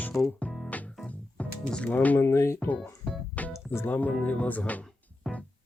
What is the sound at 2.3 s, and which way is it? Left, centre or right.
Speech, left.